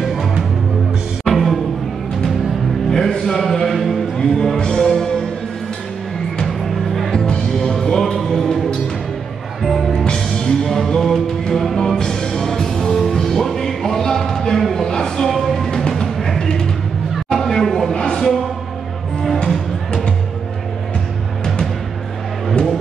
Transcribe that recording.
El Shaddai, you are God. You are God, oh. You are God, you are not a man. Ó ní ọlá lẹ̀wọ̀ lásán. Lẹ̀wọ̀ lásán.